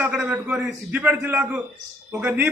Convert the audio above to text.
అక్కడ పెట్టుకొని సిద్దిపేట జిల్లాకు ఒక నీ.